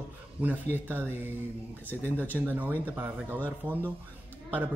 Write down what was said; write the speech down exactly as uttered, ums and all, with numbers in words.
Una fiesta de setenta, ochenta, noventa para recaudar fondos para.